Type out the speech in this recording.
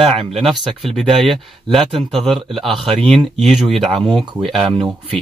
داعم لنفسك في البداية، لا تنتظر الآخرين يجوا يدعموك ويآمنوا فيك.